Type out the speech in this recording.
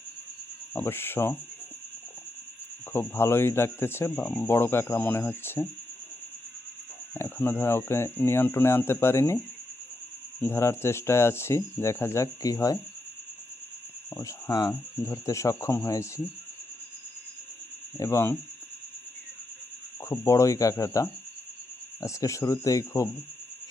অবশ্য খুব ভালোই লাগতেছে, বড় কাঁকড়া মনে হচ্ছে। এখনও ধরা ওকে নিয়ন্ত্রণে আনতে পারিনি, ধরার চেষ্টায় আছি, দেখা যাক কি হয়। হ্যাঁ, ধরতে সক্ষম হয়েছি এবং খুব বড়ই কাঁকড়াটা। আজকে শুরুতেই খুব।